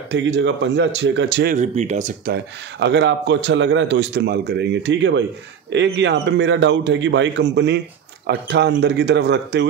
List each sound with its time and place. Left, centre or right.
0.1 s a man's voice: right
1.5 s speech: right
2.3 s a man's voice: right